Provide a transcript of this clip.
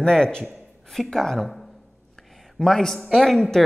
Ficaram. Mas é a